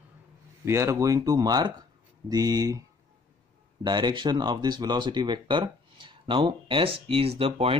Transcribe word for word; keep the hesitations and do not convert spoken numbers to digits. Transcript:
We are going to mark the direction of this velocity vector. Now S is the point.